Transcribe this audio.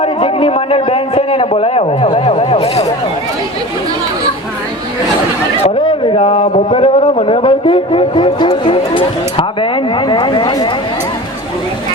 મારી જીગની માનેલ બેન છે ને, એને બોલાયો. અરે વીરા, બપોરે વરા મને બળકી. હા બેન.